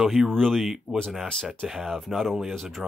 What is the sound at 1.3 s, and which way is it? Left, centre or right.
Speech, left.